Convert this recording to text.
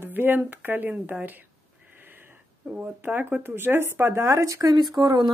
Адвент-календарь. Вот так вот уже с подарочками. Скоро у